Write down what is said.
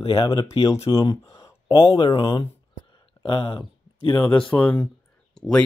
They have an appeal to them all their own. You know, this one, late